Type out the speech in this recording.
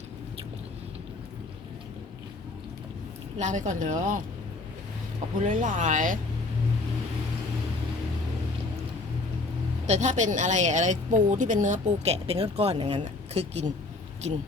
ลาไปก่อนเด้อ ขอบคุณหลายๆ แต่ถ้าเป็นอะไรอะไรปูที่เป็นเนื้อปูแกะเป็นก้อนๆอย่างนั้นคือกิน กิน